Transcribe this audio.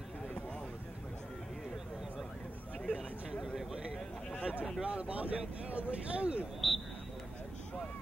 I turned the right way. I turned around, the ball's right there. I was like, oh!